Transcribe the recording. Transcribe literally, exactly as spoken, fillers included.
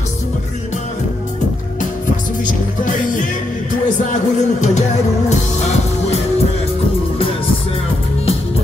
Faço rima, faço um disco inteiro. Tu és a agulha no palheiro. Aguenta coração.